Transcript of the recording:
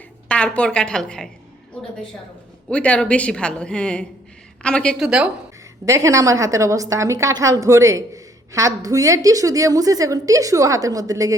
তারপর কাঁঠাল খায়। ওটা বেশি আরো। ওইটা আরো বেশি ভালো। হ্যাঁ, আমাকে একটু দাও। দেখেন আমার হাতের অবস্থা, আমি কাঁঠাল ধরে হাত ধুয়ে টিস্যু দিয়ে মুছেছি, এখন টিস্যু হাতের মধ্যে লেগে।